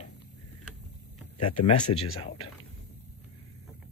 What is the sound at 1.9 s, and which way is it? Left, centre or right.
Speech, left.